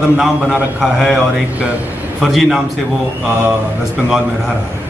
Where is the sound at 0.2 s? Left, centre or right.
Centre.